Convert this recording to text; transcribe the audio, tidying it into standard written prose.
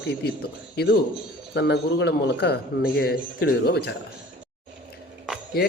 ರೀತಿ ಇತ್ತು. ಇದು ನನ್ನ ಗುರುಗಳ ಮೂಲಕ ನನಗೆ ತಿಳಿದಿರುವ ವಿಚಾರ.